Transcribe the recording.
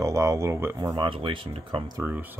Allow a little bit more modulation to come through.